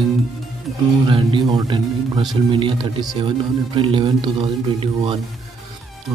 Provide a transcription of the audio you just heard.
To Randy Orton in WrestleMania 37 on April 11, 2021.